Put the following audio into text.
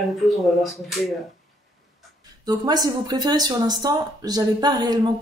Une pause, on va voir ce qu'on fait. Donc moi, si vous préférez, sur l'instant, j'avais pas réellement